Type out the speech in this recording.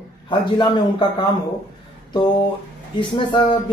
हर जिला में उनका काम हो। तो इसमें सर।